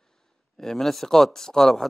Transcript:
من الثقات. قال أبو.